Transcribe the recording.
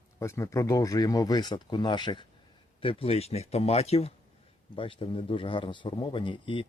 Ось ми продовжуємо висадку наших тепличних томатів. Бачите, вони дуже гарно сформовані і